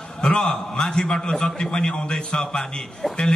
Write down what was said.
र माथिबाट जति पनि आउँदैछ पानी त्यसले।